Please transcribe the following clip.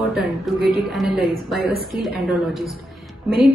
Important to get it analyzed by a skilled andrologist. Many